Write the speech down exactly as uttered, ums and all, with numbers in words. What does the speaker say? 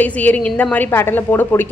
Size earring இந்த மாதிரி பேட்டர்னில் போட பிடிக்கும்.